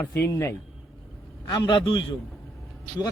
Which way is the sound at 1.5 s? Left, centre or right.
Left.